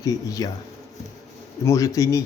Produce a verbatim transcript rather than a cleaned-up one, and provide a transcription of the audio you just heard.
Я. І може, це і не.